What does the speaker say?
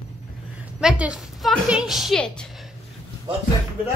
Met this fucking shit. Wat zeg je me?